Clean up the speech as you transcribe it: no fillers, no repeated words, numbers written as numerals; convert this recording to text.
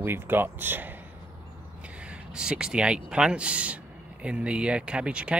We've got 68 plants in the cabbage cake.